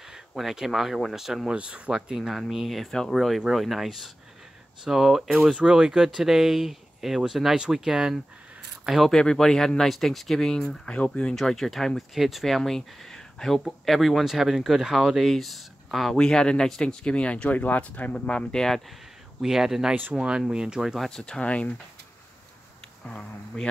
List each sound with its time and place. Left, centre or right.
0.3 s speech: centre
1.5 s speech: right
2.0 s speech: centre
5.6 s speech: centre
9.1 s speech: centre
16.2 s speech: centre
19.4 s speech: centre
21.1 s speech: centre
23.0 s speech: left